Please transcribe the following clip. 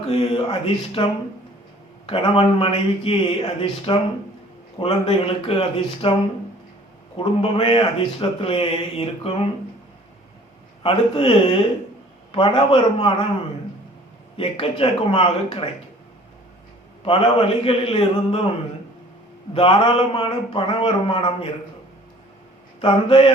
அதிர்ஷ்டம், கணவன் மனைவிக்கு அதிர்ஷ்டம், குழந்தைகளுக்கு அதிர்ஷ்டம், குடும்பமே அதிர்ஷ்டத்திலே இருக்கும். அடுத்து பண வருமானம் எக்கச்சக்கமாக கிடைக்கும். பல வழிகளில் இருந்தும் தாராளமான பண வருமானம் இருக்கும். தந்தை.